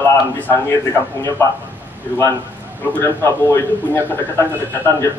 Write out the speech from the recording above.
Di Sangir, di kampungnya Pak Irwan. Kalau kemudian Prabowo itu punya kedekatan-kedekatan, dia.